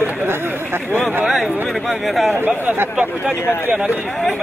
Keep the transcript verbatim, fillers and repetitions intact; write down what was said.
Wewe live, mimi nilikuwa nimelala. Basi tutakuhitaji kwa ajili ya nani?